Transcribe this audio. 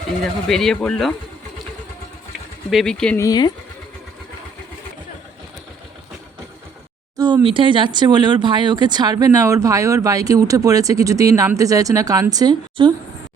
এই দেখো বেরিয়ে পড়লো বেবিকে নিয়ে। তো মিঠাই যাচ্ছে বলে ওর ভাই ওকে ছাড়বে না, ওর ভাই ওর বাইকে উঠে পড়েছে, কিছুতেই নামতে চাইছে না, কাঁদছে।